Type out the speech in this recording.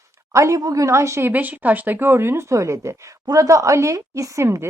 Ali bugün Ayşe'yi Beşiktaş'ta gördüğünü söyledi. Burada Ali isimdi.